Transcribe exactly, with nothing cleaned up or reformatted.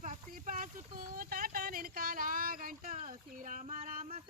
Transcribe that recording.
పత్తి పసుపు తాట వెనకాల గంట శ్రీరామ రామ.